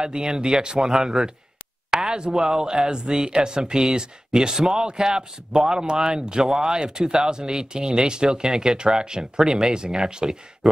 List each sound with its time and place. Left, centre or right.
0.0 s speech: right